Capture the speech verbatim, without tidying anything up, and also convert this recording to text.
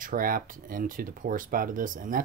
trapped into the pour spout of this, and that's